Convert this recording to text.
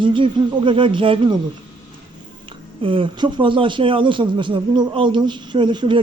Zincir ipiniz o kadar gergin olur. Çok fazla aşağıya alırsanız mesela bunu aldınız şöyle şuraya.